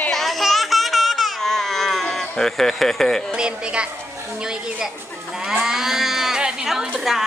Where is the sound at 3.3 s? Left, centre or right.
Centre.